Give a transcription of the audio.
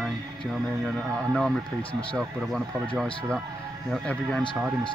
Do you know what I mean? And I know I'm repeating myself, but I won't apologise for that. You know, every game's hard in this.